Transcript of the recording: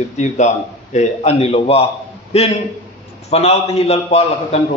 Zirtir dan a ni lo a. Tin, fanaute hi Lalpa laka kan.